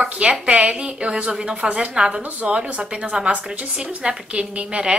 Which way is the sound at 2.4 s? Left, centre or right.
Right.